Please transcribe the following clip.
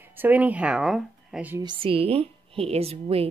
So anyhow, as you see, he is